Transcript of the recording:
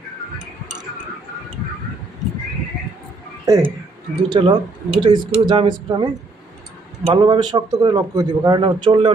এই দুটো লক, দুটো স্ক্রু, জাম স্ক্রু আমি ভালোভাবে শক্ত করে লক করে দিব, কারণ চললে।